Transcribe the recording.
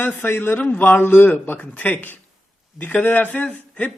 Sayıların varlığı, bakın tek. Dikkat ederseniz hep